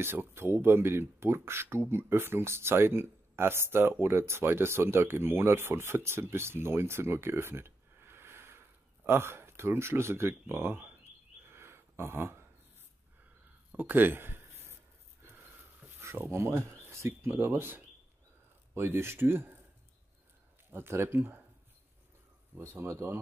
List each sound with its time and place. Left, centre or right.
0.0 s speech: right
11.5 s a sound: right
13.7 s speech: right
16.0 s speech: right
17.3 s speech: right
20.7 s speech: right
22.6 s speech: right